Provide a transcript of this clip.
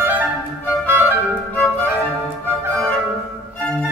(no speech)